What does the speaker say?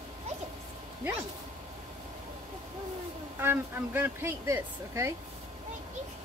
Yeah. I'm gonna paint this, okay?